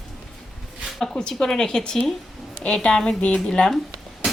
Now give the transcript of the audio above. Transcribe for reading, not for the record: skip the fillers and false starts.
কুচি করে রেখেছি, এটা আমি দিয়ে দিলাম।